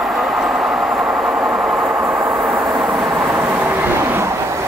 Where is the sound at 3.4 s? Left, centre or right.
Right.